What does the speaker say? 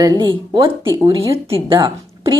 ರಲ್ಲಿ ಒತ್ತಿ ಉರಿಯುತ್ತಿದ್ದ.